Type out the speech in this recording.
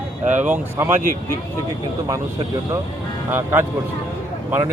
এবং সামাজিক দিক থেকে কিন্তু মানুষের জন্য কাজ করছে। মাননীয়।